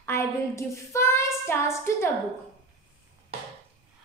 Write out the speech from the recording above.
I will give 5 stars to the book.